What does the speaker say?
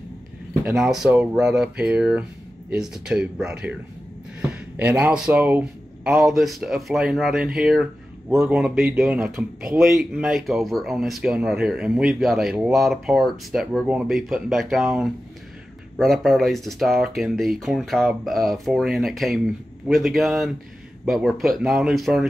And also right up here is the tube right here. And also all this stuff laying right in here, we're going to be doing a complete makeover on this gun right here. And we've got a lot of parts that we're going to be putting back on. Right up there lays the stock and the corncob forend that came with the gun. But we're putting all new furniture.